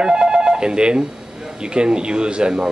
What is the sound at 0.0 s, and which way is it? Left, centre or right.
Telephone, right.